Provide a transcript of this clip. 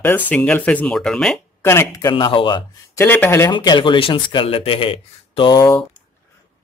पर single phase motor में connect करना होगा। चलिए पहले हम कैलकुलेशंस कर लेते हैं। तो।